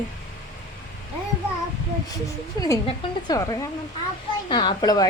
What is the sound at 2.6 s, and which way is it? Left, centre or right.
A woman's voice, centre.